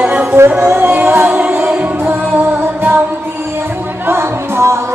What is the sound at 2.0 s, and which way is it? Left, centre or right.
Music, right.